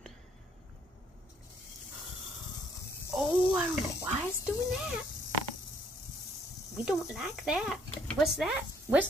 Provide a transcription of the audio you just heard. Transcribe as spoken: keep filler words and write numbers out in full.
Oh, I don't know why it's doing that. We don't like that. What's that? What's